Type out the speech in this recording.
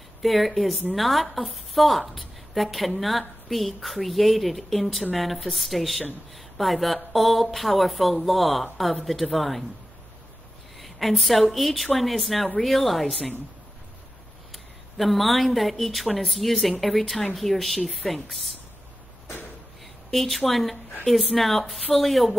There is not a thought that cannot be created into manifestation by the all-powerful law of the divine. And so each one is now realizing the mind that each one is using every time he or she thinks. Each one is now fully aware.